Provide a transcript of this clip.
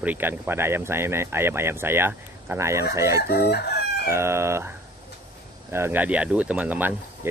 Berikan kepada ayam-ayam saya, karena ayam saya itu nggak diadu teman-teman.